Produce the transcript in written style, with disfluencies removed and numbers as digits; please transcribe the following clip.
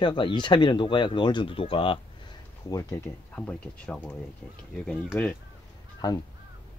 2, 3일은 녹아야 그래도 어느 정도 녹아. 그거 이렇게 한번 이렇게 주라고 이렇게. 여기가 이걸 한.